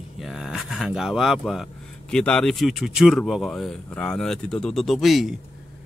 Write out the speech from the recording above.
Ya, nggak apa-apa. Kita review jujur pokoknya. Ora ono ditutup-tutupi.